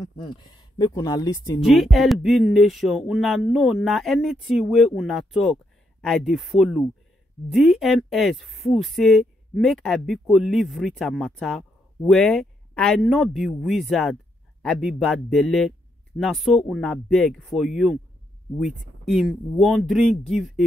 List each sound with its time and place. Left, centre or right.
0.0 s speech: centre
1.6 s speech: centre